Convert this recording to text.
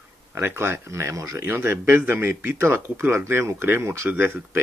Rekla je ne može. I onda je bez da me je pitala kupila dnevnu kremu od 65.